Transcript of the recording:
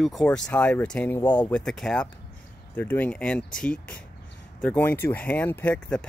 Two-course high retaining wall with the cap. They're doing antique. They're going to hand pick the